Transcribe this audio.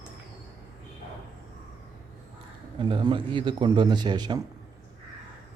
നമ്മൾ ഇത് കൊണ്ടുവന്ന ശേഷം.